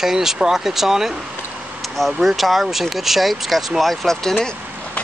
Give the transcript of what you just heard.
Chain and sprockets on it. Rear tire was in good shape. It's got some life left in it.